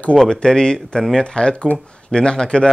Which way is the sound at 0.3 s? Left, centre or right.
Centre.